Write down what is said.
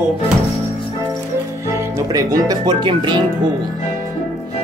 No preguntes por quién brinco.